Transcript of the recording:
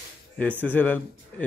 Este será